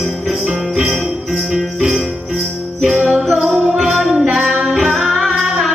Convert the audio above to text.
Chờ công ơn đàn.